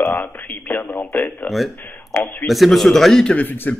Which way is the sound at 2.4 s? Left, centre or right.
Centre.